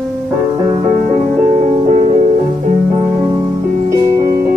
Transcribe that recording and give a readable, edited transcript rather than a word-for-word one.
(no speech)